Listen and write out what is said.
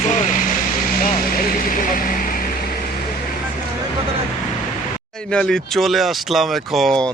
Finally চলে আসলাম এখন।